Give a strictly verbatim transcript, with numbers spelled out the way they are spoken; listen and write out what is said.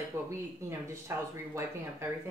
Like what we, you know, dish towels where you're wiping up everything.